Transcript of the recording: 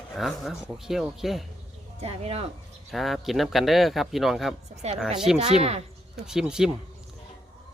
เอาเอาโอเคโอเค จ้าพี่น้อง ครับกินน้ำกันเด้อครับพี่น้องครับ แซ่บๆ กัน ชิมชิม ชิมชิม.